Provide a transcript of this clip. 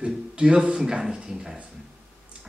Wir dürfen gar nicht hingreifen.